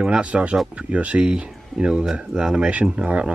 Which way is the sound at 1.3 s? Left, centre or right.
Right.